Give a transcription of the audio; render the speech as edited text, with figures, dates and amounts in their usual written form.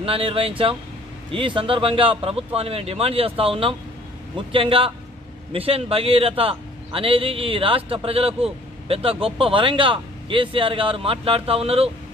ధర్నా నిర్వహించాం. ఈ సందర్భంగా ప్రభుత్వాన్ని మేము డిమాండ్ చేస్తూ ఉన్నాం. ముఖ్యంగా మిషన్ భగీరథ అనేది ఈ రాష్ట్ర ప్రజలకు పెద్ద గొప్ప వరంగా కేసీఆర్ గారు మాట్లాడుతూ ఉన్నారు.